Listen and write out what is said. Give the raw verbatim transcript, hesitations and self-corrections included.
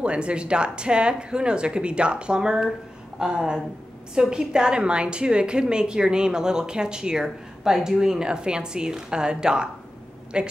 Ones. There's dot tech, who knows, there could be dot plumber. Uh, so keep that in mind too. It could make your name a little catchier by doing a fancy uh, dot.